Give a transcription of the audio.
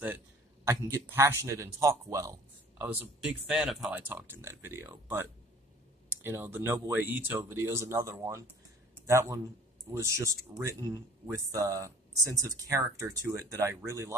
That I can get passionate and talk well. I was a big fan of how I talked in that video, but, you know, the Nobue Ito video is another one. That one was just written with a sense of character to it that I really